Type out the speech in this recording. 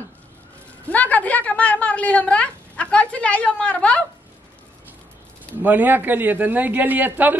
ना गधिया के मार मारली हमरा आ कहै छलै आइयो मारबौ। बढ़िया केलिए तऽ नहि गेलिए तब।